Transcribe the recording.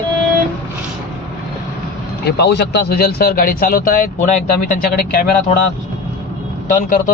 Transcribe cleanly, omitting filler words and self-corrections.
हे पाहू शकता, सुजल सर गाडी चालवत आहेत. पुन्हा एकदा मी त्यांच्याकडे कॅमेरा थोडा टर्न करतो.